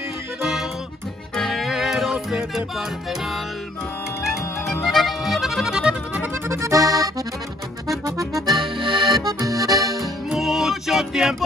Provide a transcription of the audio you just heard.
Pero se te parte el alma. Mucho tiempo.